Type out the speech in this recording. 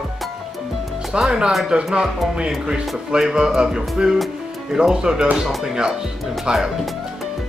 Cyanide does not only increase the flavor of your food, it also does something else entirely.